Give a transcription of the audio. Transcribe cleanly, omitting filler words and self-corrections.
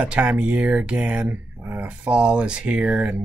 That time of year again. Fall is here, and